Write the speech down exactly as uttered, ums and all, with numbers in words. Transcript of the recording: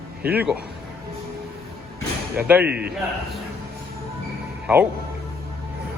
일곱, 여덟, 아홉.